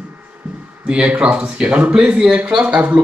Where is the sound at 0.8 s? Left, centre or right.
Right.